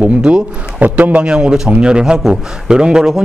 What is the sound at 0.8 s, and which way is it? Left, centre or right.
Speech, right.